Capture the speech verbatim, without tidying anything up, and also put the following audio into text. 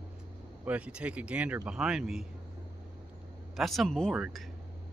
But if you take a gander behind me, that's a morgue.